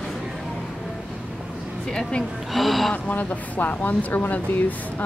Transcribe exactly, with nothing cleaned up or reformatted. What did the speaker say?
See, I think I would want one of the flat ones or one of these.